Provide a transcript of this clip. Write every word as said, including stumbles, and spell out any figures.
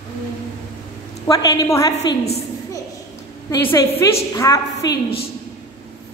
What animal have fins? Fish. Now you say fish have fins.